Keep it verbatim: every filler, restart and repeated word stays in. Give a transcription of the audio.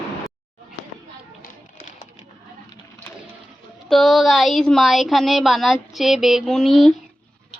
তো গাইস, মা এখানে বানাচ্ছে বেগুনি।